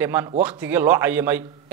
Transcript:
Dhiman waktigii loo cayimay.